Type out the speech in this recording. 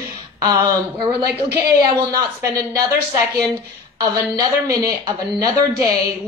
Where we're like, okay, I will not spend another second of another minute of another day.